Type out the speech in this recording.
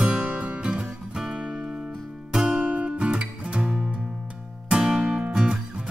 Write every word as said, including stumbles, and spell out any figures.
(no speech)